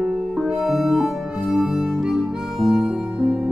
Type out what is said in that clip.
(no speech)